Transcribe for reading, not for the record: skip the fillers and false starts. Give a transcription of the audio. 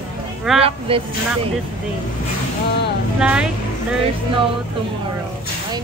Rock this day. Rock this day. Ah. Like there's no tomorrow. I